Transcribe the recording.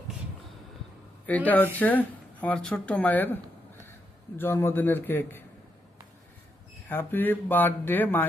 এটা হচ্ছে আমার ছোট্ট মায়ের জন্মদিনের cake. Happy birthday my.